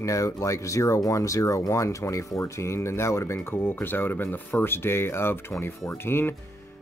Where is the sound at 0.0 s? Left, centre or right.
Left.